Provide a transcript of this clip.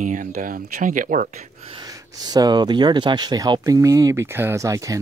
And trying to get work. So the yurt is actually helping me because I can